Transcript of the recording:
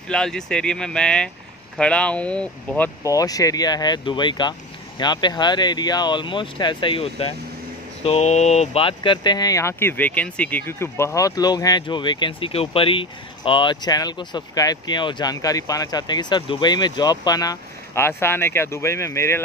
फिलहाल जिस एरिया में मैं खड़ा हूँ बहुत पॉश एरिया है दुबई का। यहाँ पे हर एरिया ऑलमोस्ट ऐसा ही होता है। तो बात करते हैं यहाँ की वैकेंसी की, क्योंकि बहुत लोग हैं जो वैकेंसी के ऊपर ही चैनल को सब्सक्राइब किए हैं और जानकारी पाना चाहते हैं कि सर दुबई में जॉब पाना आसान है क्या, दुबई में मेरे।